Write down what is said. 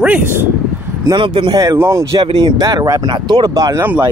Risk. None of them had longevity in battle rap, and I thought about it, and I'm like,